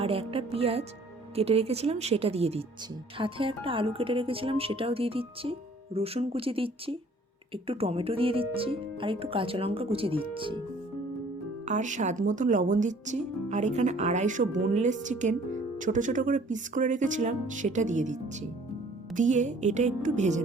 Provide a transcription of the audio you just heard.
আর একটা পেঁয়াজ কেটে রেখেছিলাম সেটা দিয়ে দিচ্ছি। সাথে একটা আলু কেটে রেখেছিলাম সেটাও দিয়ে দিচ্ছি। রসুন কুচি দিচ্ছি, একটু টমেটো দিয়ে দিচ্ছি, আর একটু কাঁচা লঙ্কা কুচি দিচ্ছি, আর স্বাদ মতন লবণ দিচ্ছি। আর এখানে 250 বোনলেস চিকেন ছোট ছোট করে পিস করে রেখেছিলাম সেটা দিয়ে দিচ্ছি। দিয়ে এটা একটু ভেজে।